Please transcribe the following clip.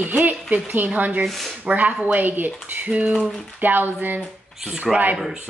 Hit 1,500. We're halfway, get 2,000 subscribers.